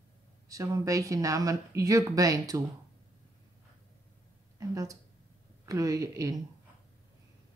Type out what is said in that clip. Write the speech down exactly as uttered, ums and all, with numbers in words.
Zo een beetje naar mijn jukbeen toe. En dat kleur je in.